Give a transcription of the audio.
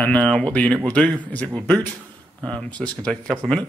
And now what the unit will do is it will boot. So this can take a couple of minutes.